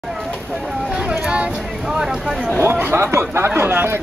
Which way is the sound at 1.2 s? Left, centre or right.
Right.